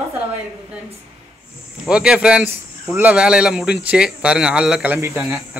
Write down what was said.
செலவாயிருக்கு friends. Okay friends, ஃபுல்லாக வேலையெல்லாம் முடிஞ்சுச்சு. பாருங்கள், ஆளெல்லாம் கிளம்பிட்டாங்க.